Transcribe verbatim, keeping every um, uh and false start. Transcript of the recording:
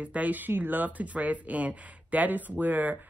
They, she loved to dress, and that is where